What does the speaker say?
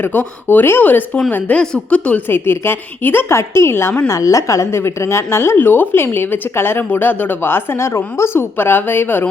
இருக்கும். ஒரே ஒரு ஸ்பூன் வந்து சுக்குத்தூள் சேர்த்திருக்கேன். இதை கட்டி இல்லாமல் நல்லா கலந்து விட்டுருங்க. நல்லா லோ ஃப்ளேம்லேயே வச்சு கலரும் போது அதோட வாசனை ரொம்ப சூப்பராகவே வரும்.